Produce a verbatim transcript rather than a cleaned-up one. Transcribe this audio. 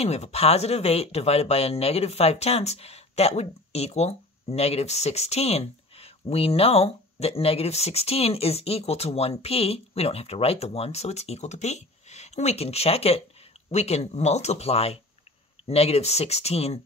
We have a positive eight divided by a negative five tenths. That would equal negative sixteen. We know that negative sixteen is equal to one p. We don't have to write the one, so it's equal to p. And we can check it. We can multiply negative sixteen.